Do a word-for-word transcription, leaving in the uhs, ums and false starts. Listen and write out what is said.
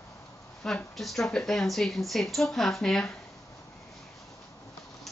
If I just drop it down so you can see the top half now.